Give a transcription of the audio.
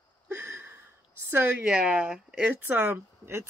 So yeah, it's